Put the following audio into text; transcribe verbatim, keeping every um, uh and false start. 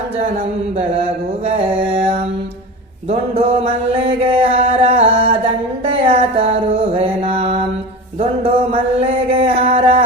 ಬೆಳಗುವೆ. ದುಂಡು ಮಲ್ಲಿಗೆ ಹಾರ ದಂಡೆಯ ತರುವೆ ನಾಂ, ದುಂಡು ಮಲ್ಲಿಗೆ ಹಾರ.